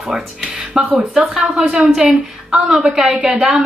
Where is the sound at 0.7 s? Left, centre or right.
Centre.